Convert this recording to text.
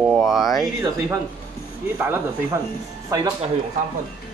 呢啲就4分，呢啲大粒就4分，細粒嘅佢用3分。